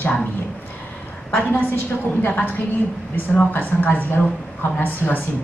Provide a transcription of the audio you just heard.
جمعیه. بعد این هستش که خب این دقت خیلی به اصطلاح اصلا قضیه رو کاملا سیاسی.